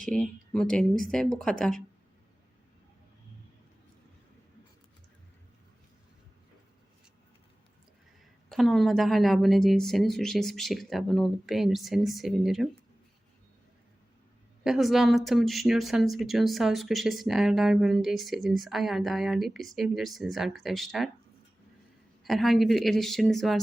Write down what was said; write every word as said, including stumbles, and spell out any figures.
Ki modelimiz de bu kadar. Kanalıma da hala abone değilseniz ücretsiz bir şekilde abone olup beğenirseniz sevinirim. Ve hızlı anlattığımı düşünüyorsanız videonun sağ üst köşesine ayarlar bölümünde istediğiniz ayarda ayarlayıp izleyebilirsiniz arkadaşlar. Herhangi bir eleştiriniz varsa